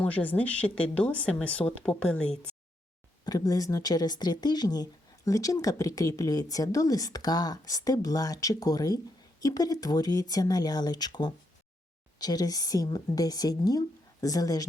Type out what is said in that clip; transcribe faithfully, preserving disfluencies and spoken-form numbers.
Може знищити до семисот попелиць. Приблизно через три тижні личинка прикріплюється до листка, стебла чи кори і перетворюється на лялечку. Через сім-десять днів, залежно